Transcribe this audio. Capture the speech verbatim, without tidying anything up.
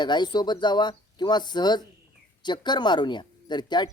गाईसोबत जावा किंवा सहज चक्कर मारून या. तर त्या.